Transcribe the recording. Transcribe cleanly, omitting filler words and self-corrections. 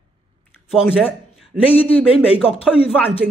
況且呢啲俾美國推翻政。